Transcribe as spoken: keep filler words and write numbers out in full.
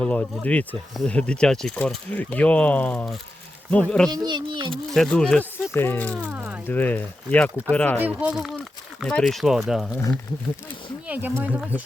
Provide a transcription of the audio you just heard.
Голодні, дивіться, дитячий корм. Йо. Ну, роз... Ні, ні, ні, ні. ну, Це дуже не розсипай. сильно. Диви, як А собі в упирається. голову. Не прийшло, да. Ні, я маю на увазі,